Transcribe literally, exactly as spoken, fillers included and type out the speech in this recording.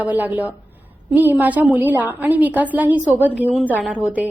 लागलं. मी माझ्या मुलीला आणि विकासलाही सोबत घेऊन जाणार होते.